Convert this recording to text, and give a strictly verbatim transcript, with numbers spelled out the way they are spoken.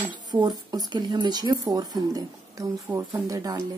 Four, उसके लिए हमें चाहिए फोर फंदे, तो हम फोर फंदे डाल लें।